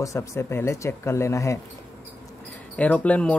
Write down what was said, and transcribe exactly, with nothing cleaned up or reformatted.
सबसे पहले चेक कर लेना है। Aeroplane mode.